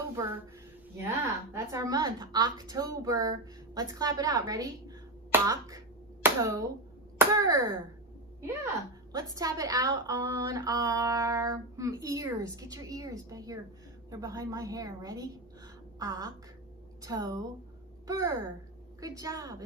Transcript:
October. Yeah, that's our month, October. Let's clap it out. Ready? October. Yeah, let's tap it out on our ears. Get your ears back here. They're behind my hair. Ready? October. Good job.